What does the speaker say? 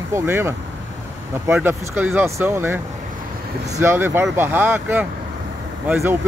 Problema na parte da fiscalização, né? Eles já levaram barraca, mas o